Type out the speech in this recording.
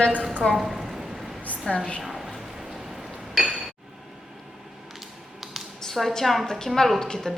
Lekko stężałe. Słuchajcie, mam takie malutkie te